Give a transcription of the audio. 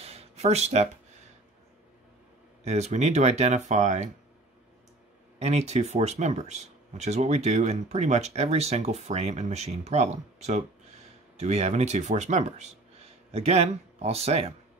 First step is we need to identify any two force members, which is what we do in pretty much every single frame and machine problem. So, do we have any two force members? Again, I'll say them.